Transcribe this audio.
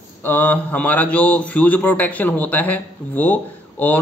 हमारा जो fuse protection होता है वो, और।